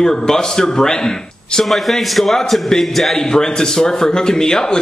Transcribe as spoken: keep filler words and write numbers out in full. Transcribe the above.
Buster Brenton. So my thanks go out to Big Daddy Brentosaur for hooking me up with